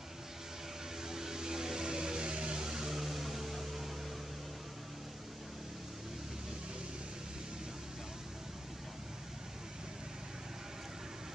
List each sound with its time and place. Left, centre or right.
1.0 s music: centre